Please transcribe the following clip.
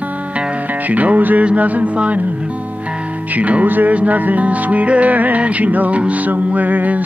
She knows there's nothing finer, she knows there's nothing sweeter, and she knows somewhere in